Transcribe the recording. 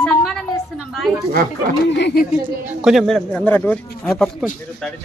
సన్మానం చేస్తున్నాం, బాయ్. కొంచెం మేడం, మీరు అందరూ అటు పక్క కొంచెం.